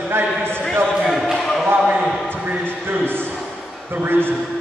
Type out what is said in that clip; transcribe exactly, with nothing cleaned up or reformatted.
Tonight, V C W, allow me to reintroduce the reason.